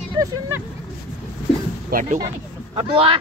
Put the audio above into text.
Waduh. Aduh.